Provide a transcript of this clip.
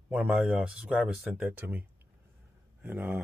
One of my subscribers sent that to me. And